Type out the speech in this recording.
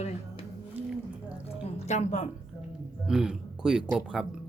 จำบ่ คุยกบครับ